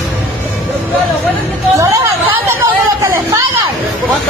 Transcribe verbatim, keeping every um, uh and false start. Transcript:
No les alcanza con lo que les pagan.